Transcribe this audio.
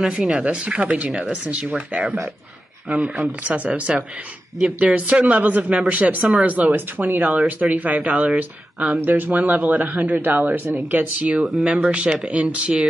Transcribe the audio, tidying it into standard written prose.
Know if you know this. You probably do know this since you work there, but I'm obsessive. So there's certain levels of membership. Some are as low as $20, $35. There's one level at $100, and it gets you membership into